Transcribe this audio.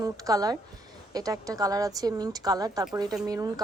নুট colour, এটা একটা colour আছে মিন্ট কালার, তারপরে এটা মেরুন।